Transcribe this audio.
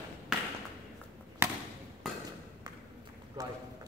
Drive.